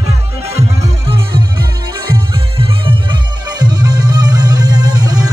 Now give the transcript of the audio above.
(no speech)